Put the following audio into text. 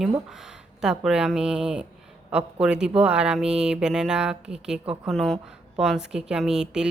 নিব, তারপরে আমি অফ করে দিব। আর আমি ব্যানানা কেকে কখনো পন্স কেকে আমি তেল